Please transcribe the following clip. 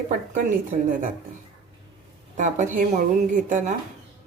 पटकन निथळलं जातं. तर आपण हे मळून घेताना.